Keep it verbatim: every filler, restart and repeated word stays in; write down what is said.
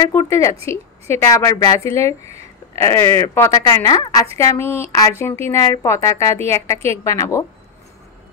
করতে যাচ্ছি সেটা আবার ব্রাজিলের পতাকার না, আজকে আমি আর্জেন্টিনার পতাকা দিয়ে একটা কেক বানাবো।